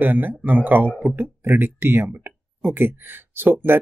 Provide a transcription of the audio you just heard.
തന്നെ നമുക്ക് output predict ചെയ്യാൻ പറ്റും. Okay, so that.